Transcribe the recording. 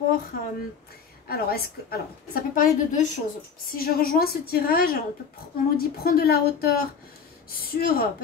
Alors, ça peut parler de deux choses. Si je rejoins ce tirage, on nous dit prendre de la hauteur sur